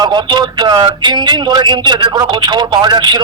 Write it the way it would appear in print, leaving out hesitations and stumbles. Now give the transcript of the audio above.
গত 3 দিন ধরে কিন্তু এদের কোনো খোঁজ খবর পাওয়া যাচ্ছিল।